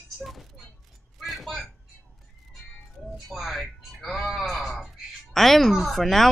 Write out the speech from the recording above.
Wait, what? Oh my gosh. I am for now.